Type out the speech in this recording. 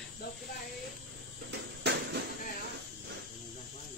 Độc cái này. Này hả?